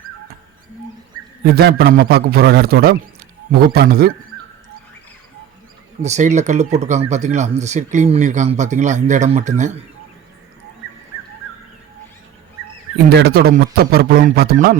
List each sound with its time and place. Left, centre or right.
1.5 s a man's voice: right
6.0 s speech: right
13.1 s a man's voice: right